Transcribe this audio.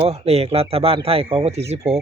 เลขรัฐบาลไทยของวันที่ 16